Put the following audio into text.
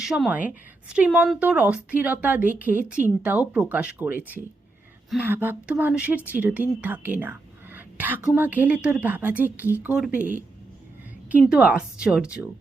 সময় শ্রীমন্তর অস্থিরতা দেখে চিন্তাও প্রকাশ করেছে। মা বাপ তো মানুষের চিরদিন থাকে না, ঠাকুমা গেলে তোর বাবা যে কি করবে। কিন্তু আশ্চর্য,